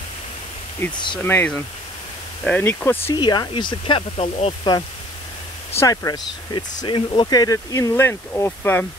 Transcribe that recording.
It's amazing. Nicosia is the capital of Cyprus. It's located inland of